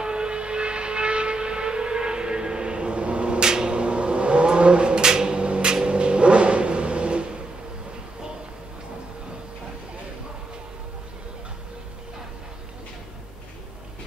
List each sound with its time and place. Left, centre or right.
0.0 s vehicle: right
3.4 s a sound: right
3.7 s vehicle: right
5.5 s music: right